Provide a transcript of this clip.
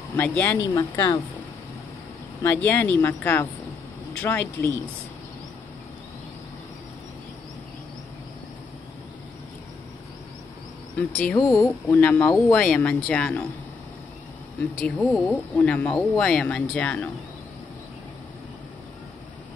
Majani makavu. Majani makavu. Dried leaves. Mti huu una maua ya manjano. Mti huu una maua ya manjano.